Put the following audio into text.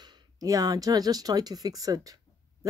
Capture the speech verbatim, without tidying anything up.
Yeah, just try to fix it.